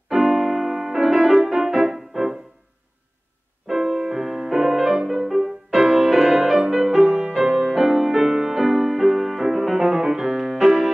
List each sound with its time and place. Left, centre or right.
0.1 s music: centre
3.6 s music: centre
7.6 s music: centre